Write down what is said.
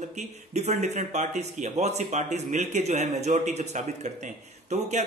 कि different different parties की, बहुत सी पार्टीज मिलके जो है मेजोरिटी जब साबित करते हैं तो वो क्या।